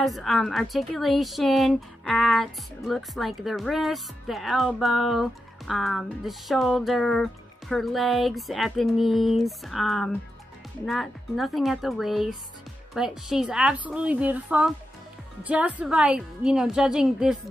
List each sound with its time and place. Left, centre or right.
0.0 s a woman's voice: centre